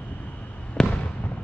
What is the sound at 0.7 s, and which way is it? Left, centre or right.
Fireworks, left.